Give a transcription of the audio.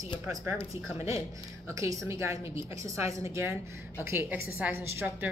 See your prosperity coming in. Okay, some of you guys may be exercising again. Okay, exercise instructor.